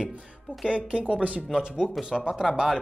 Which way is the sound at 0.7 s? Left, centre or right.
Right.